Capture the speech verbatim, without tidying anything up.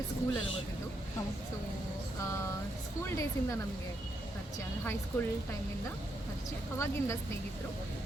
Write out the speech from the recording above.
ಸ್ಕೂಲಲ್ಲಿ ಓದಿದ್ದು. So school ಡೇಸಿಂದ ನಮಗೆ ಪರಿಚಯ, ಅಂದರೆ ಹೈಸ್ಕೂಲ್ ಟೈಮಿಂದ ಪರಿಚಯ, ಅವಾಗಿಂದ ಸ್ನೇಹಿತರು.